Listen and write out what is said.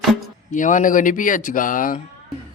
ఏమన్నా కొనిపించచ్చుగా.